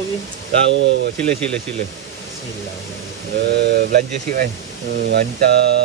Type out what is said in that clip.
Tak, oh, sila sila sila. Sila. Belanja sikit kan. Mantap.